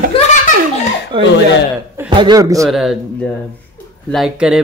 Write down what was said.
और आगे और लाइक करें।